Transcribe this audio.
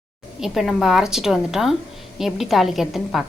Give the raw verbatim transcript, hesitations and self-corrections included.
இப்போ நம்ம அரைச்சிட்டு வந்துட்டோம். எப்படி தாளிக்கிறதுன்னு பார்க்கலாம்.